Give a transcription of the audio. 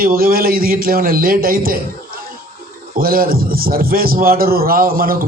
ఒకవేళ ఇది ఇట్లా ఏమైనా లేట్ అయితే, ఒకవేళ సర్ఫేస్ వాటర్ మనకు.